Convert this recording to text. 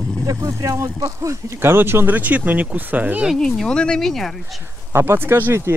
И такой прям вот походочкой. Короче, он рычит, но не кусает, да? Не-не-не, он и на меня рычит. А подскажите,